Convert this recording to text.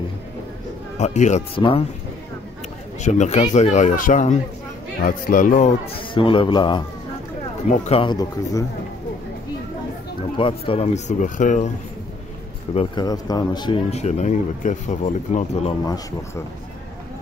העיר עצמה, של מרכז העיר הישן, ההצללות, שימו לב כמו קרדו כזה. גם פה הצללה מסוג אחר, כדי לקרב את האנשים, שיהיה נעים וכיף לבוא לקנות ולא משהו אחר.